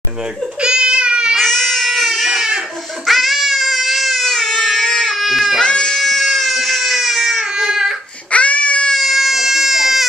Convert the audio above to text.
He's got it.